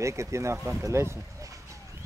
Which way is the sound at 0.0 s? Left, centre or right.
Right.